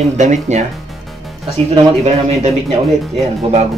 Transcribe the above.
Yung damit niya. Kasi ito naman, iba na naman yung damit niya ulit. Ayan, nagbabago.